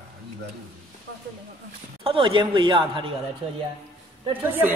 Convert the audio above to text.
160。操作间不一样，它这个在车间，在车间。